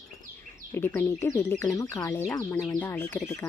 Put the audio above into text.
Ready பண்ணிவிட்டு வெள்ளிக்கிழமை காலையில் அம்மனை வந்து அழைக்கிறதுக்கான.